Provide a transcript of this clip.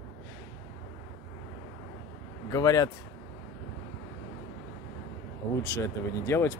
Говорят, лучше этого не делать.